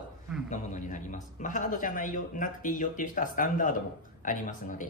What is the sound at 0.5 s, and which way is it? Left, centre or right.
A man's voice, left.